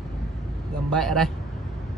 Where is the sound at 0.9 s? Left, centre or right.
Centre.